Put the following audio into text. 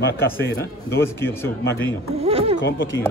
Cacei, né? 12 quilos, seu magrinho. Come um pouquinho.